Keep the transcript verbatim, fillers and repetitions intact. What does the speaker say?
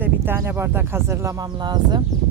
Bir tane bardak hazırlamam lazım.